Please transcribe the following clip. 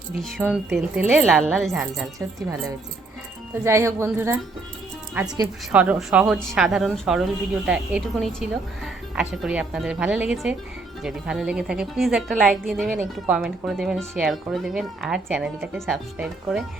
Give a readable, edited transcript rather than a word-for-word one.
ভীষণ তেল তেলে লাল লাল ঝাল ঝাল, সত্যি ভালো হয়েছে। তো যাই হোক বন্ধুরা, আজকে সহজ সাধারণ সরল ভিডিওটা এটুকুনি ছিল। আশা করি আপনাদের ভালো লেগেছে। যদি ভালো লেগে থাকে প্লিজ একটা লাইক দিয়ে দেবেন, একটু কমেন্ট করে দেবেন, শেয়ার করে দেবেন, আর চ্যানেলটাকে সাবস্ক্রাইব করে।